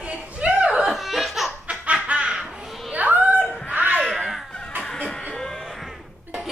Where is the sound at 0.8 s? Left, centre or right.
Centre.